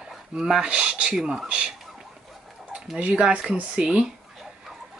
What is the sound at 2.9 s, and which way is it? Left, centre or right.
Speech, right.